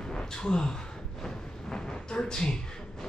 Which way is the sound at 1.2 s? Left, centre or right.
Centre.